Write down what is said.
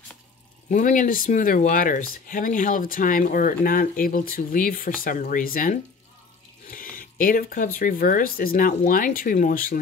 Moving into smoother waters, having a hell of a time or not able to leave for some reason. Eight of Cups reversed is not wanting to emotionally